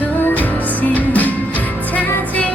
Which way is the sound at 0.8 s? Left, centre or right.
Left.